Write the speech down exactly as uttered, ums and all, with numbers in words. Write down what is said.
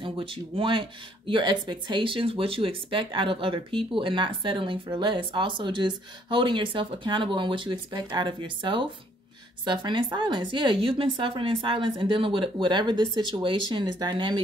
And what you want, your expectations, what you expect out of other people, and not settling for less. Also, just holding yourself accountable and what you expect out of yourself. Suffering in silence. Yeah, you've been suffering in silence and dealing with whatever this situation, this dynamic.